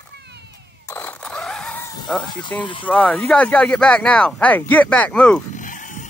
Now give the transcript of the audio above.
Oh, she seems to survive. You guys got to get back now. Hey, get back, move.